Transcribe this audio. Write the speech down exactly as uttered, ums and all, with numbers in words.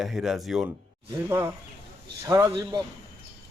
রাজিউন। যে মা সারা জীবন।